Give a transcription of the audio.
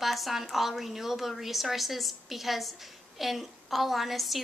Bus on all renewable resources because, in all honesty,